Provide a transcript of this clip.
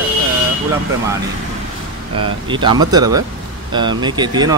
හුලම් ප්‍රමාණය. ඊට අමතරව මේකේ තියෙනවා.